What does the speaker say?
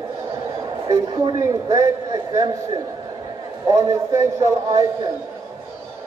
Including VAT exemption on essential items.